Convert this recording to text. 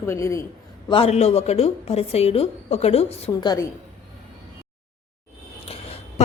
వెళ్ళిరి. వారిలో ఒకడు పరిసయ్యుడు, ఒకడు సుంకరి.